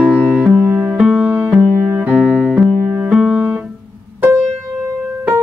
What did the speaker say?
(no speech)